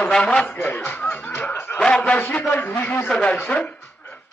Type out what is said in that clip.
За маской. Балл засчитан, двигаемся дальше.